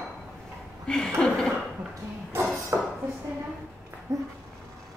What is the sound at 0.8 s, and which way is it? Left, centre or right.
Speech, centre.